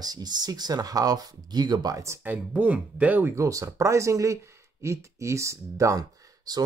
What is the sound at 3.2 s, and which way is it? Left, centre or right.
Speech, right.